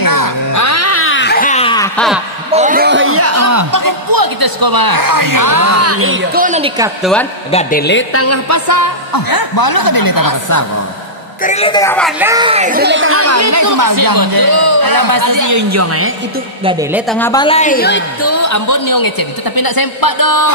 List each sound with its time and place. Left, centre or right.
0.0 s music: left; by 1.9 s centre
2.5 s music: right
7.0 s speech: centre
7.5 s a woman's voice: left
11.4 s a woman's voice: centre
12.2 s speech: centre; by 16.1 s right
16.6 s a woman's voice: centre
17.1 s a woman's voice: centre; by 18.0 s left
18.2 s a woman's voice: left